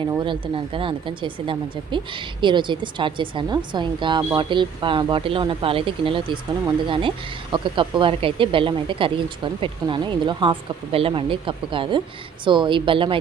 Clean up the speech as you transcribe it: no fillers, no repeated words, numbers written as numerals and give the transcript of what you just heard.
నేను ఊరు వెళ్తున్నాను కదా, అందుకని చేసేద్దామని చెప్పి ఈరోజు అయితే స్టార్ట్ చేశాను. సో ఇంకా బాటిల్లో ఉన్న పాలైతే గిన్నెలో తీసుకొని ముందుగానే ఒక కప్పు వరకు అయితే బెల్లం అయితే కరిగించుకొని పెట్టుకున్నాను. ఇందులో హాఫ్ కప్పు బెల్లం అండి, కప్పు కాదు. సో ఈ బెల్లం అయితే